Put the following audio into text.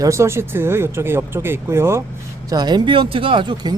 열선 시트 이쪽에 옆쪽에 있고요. 자, ambient가 아주 굉장히